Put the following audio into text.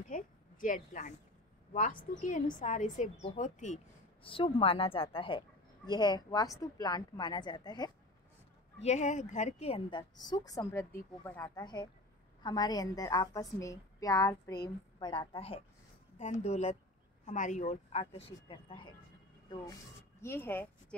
है jade plant. Vastu के अनुसार इसे बहुत ही शुभ माना जाता है। यह वास्तु प्लांट माना जाता है। यह घर के अंदर सुख समृद्धि को बढ़ाता है, हमारे अंदर आपस में प्यार प्रेम बढ़ाता है, धन दौलत हमारी ओर आकर्षित करता है। तो ये है।